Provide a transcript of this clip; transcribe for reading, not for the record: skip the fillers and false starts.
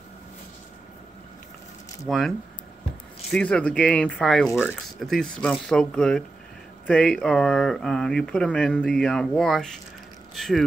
One. These are the Gain Fireworks. These smell so good. They are, you put them in the wash to